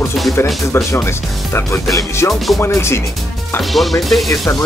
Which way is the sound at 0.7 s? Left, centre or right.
Left.